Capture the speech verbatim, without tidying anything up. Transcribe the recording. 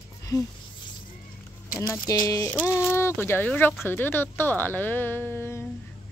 Cho nó chê u của giờ rốt thử thứ thứ to lỡ.